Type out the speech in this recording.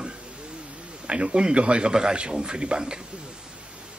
Eine ungeheure Bereicherung für die Bank.